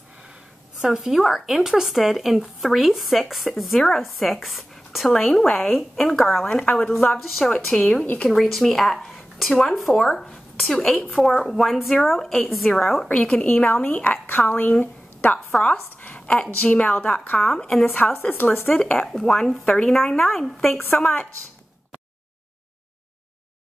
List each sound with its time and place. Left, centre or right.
0.7 s speech: centre
6.6 s speech: centre
8.0 s speech: left
8.3 s speech: centre
17.4 s speech: centre
18.1 s speech: left
18.8 s speech: centre